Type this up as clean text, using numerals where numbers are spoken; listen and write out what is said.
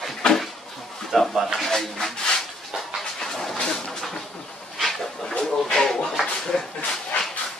ចាប់បានឯងចាប់តែមួយអូតូ។